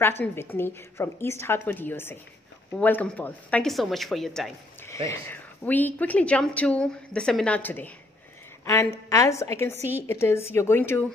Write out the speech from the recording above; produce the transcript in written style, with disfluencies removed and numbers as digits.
Pratt & Whitney from East Hartford, USA. Welcome, Paul. Thank you so much for your time. Thanks. We quickly jump to the seminar today. And as I can see, you're going to